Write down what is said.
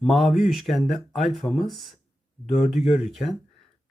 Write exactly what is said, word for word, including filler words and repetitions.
Mavi üçgende alfamız dördü görürken